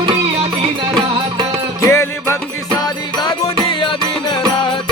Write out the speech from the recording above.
दिन रात. केली भक्ती साधी जागोनी या दिन रात.